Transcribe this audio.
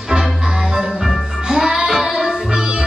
I'll have a